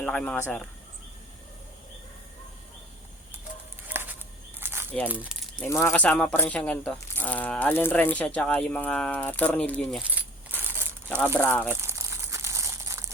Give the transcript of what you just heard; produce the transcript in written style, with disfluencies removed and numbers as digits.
Laki mga sir. Ayan. May mga kasama pa rin siyang ganito. Allen wrench siya, tsaka yung mga tornilyo niya. Tsaka bracket.